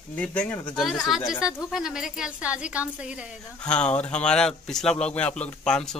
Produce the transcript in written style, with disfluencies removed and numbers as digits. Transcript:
Leap देंगे ना तो जल्दी सूख और आज जाएगा। जैसा धूप है ना, मेरे ख्याल से आज ही काम सही रहेगा। हाँ, और हमारा पिछला ब्लॉग में आप लोग 500।